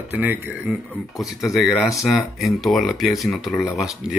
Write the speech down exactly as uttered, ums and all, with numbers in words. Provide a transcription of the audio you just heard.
Tener cositas de grasa en toda la piel si no te lo lavas.